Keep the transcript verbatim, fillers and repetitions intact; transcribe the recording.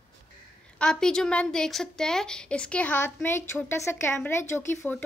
आप ये जो मैन देख सकते हैं, इसके हाथ में एक छोटा सा कैमरा है जो कि फोटो।